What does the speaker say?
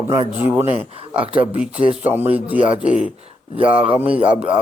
আপনার জীবনে একটা বিশেষ সমৃদ্ধি আছে যা আগামী।